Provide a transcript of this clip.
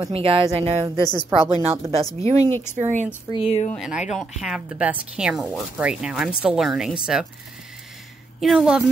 With me, guys. I know this is probably not the best viewing experience for you, and I don't have the best camera work right now. I'm still learning, so, you know, love